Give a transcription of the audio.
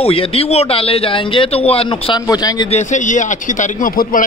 यदि वो डाले जाएंगे तो वो नुकसान पहुंचाएंगे। जैसे ये आज की तारीख में बहुत बड़ा।